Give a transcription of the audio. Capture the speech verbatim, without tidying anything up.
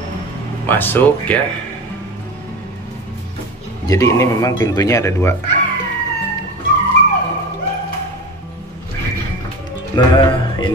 Masuk ya. Jadi ini memang pintunya ada dua. Nah, ini.